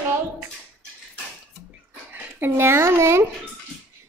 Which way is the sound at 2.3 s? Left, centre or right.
Right.